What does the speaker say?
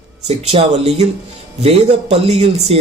சிக்ஷாவல்லியில் வேத பள்ளியில்.